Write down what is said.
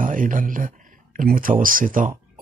إلى المتوسطة.